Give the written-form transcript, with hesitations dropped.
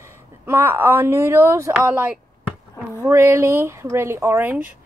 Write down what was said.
Our noodles are like really, really orange.